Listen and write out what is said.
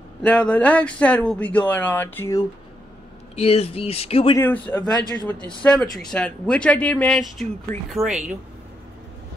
Now, the next set we'll be going on to is the Scooby-Doo's Adventures with the Cemetery set, which I did manage to recreate.